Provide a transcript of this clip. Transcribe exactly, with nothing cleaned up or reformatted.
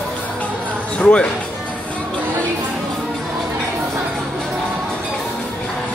Сырое.